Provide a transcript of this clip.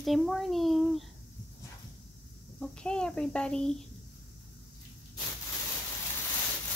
Tuesday morning. Okay, everybody.